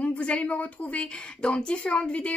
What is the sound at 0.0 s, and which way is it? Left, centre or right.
A woman's voice, left.